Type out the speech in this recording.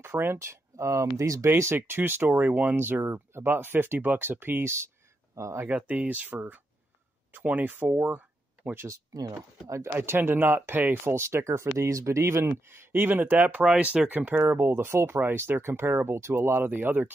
Print. These basic two-story ones are about 50 bucks a piece. I got these for 24, which is, you know, I tend to not pay full sticker for these, but even at that price, they're comparable, the full price, they're comparable to a lot of the other